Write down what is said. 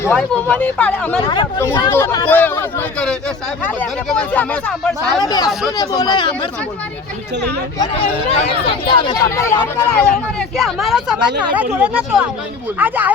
કોઈ બૂમો નહીં પાડે અમારે. તો હું શું કહું? કોઈ અવાજ નહીં કરે. એ સાહેબ બધાને ખાલી એમને બોલશે, અમે કહે સમાજ સાંભળશું. સાહેબ બેસું ને બોલે, સાંભળશું. પણ એમને એક શબ્દ અમે તમને યાદ કરાયો કે અમારો સમાજ મારા જોડે નતો આવ્યો. આજે.